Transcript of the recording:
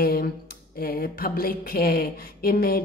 public image.